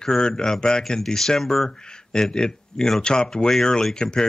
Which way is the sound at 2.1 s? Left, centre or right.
Centre.